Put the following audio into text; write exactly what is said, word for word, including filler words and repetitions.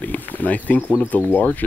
And I think one of the largest.